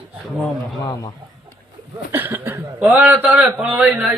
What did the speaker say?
પણ તારે પણ લઈને.